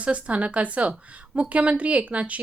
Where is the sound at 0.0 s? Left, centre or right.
Right.